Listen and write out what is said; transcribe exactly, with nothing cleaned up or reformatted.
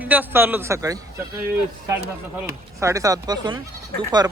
किती वाजता चालू होतं सकाळी? सकाळी साडेसातला चालू. साडेसात पासून दुपार.